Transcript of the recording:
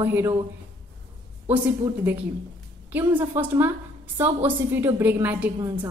हेरौँ, ओसिपुटदेखि के हुन्छ? फर्स्टमा सब ओसिपिटो ब्रेगमेटिक हुन्छ।